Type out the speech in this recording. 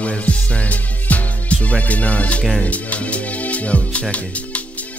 Where's the same? So recognize gang. Yo, check it.